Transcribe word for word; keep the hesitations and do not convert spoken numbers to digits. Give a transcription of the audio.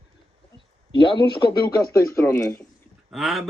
Janusz Kobyłka z tej strony. A.